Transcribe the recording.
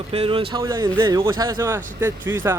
옆에는 샤워장인데 요거 샤워장 하실 때 주의사항.